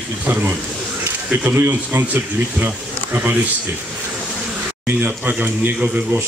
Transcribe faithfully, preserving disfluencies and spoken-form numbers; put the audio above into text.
Filharmonii, wykonując koncert Dmitra Kabalewskiego imienia Paganiniego we Włoszech.